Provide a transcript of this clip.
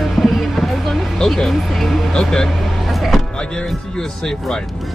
Okay, yeah, as long as you keep me safe. Okay. Okay. I guarantee you a safe ride.